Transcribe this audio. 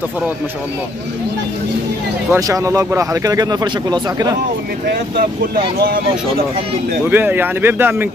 سفرات ما شاء الله. فرشه عن الله أكبر. على كده جبنا الفرشة كلها صح كده؟ والنتايات بقى بكل أنواعها موجودة الحمد لله. يعني بيبدا من.